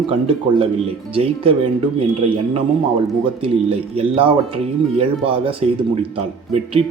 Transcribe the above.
கண்டு கொள்ளவில்லை. ஜெயிக்க வேண்டும் என்ற எண்ணமும் அவள் முகத்தில் இல்லை. எல்லாவற்றையும் இயல்பாக செய்து முடித்தாள். வெற்றி.